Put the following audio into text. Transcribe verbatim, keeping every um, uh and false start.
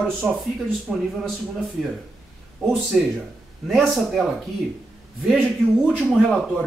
Só fica disponível na segunda-feira. Ou seja, nessa tela aqui, veja que o último relatório